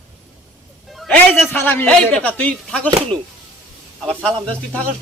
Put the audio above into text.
এই যে সালামি। এই বেটা, তুই থাকস শুনু, আবার সালাম দাস, তুই থাকস।